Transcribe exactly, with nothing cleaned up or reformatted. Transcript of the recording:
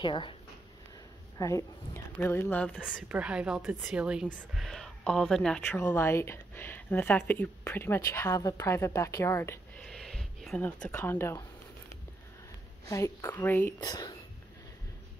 Here, right? I really love the super high vaulted ceilings, all the natural light, and the fact that you pretty much have a private backyard, even though it's a condo. Right? Great.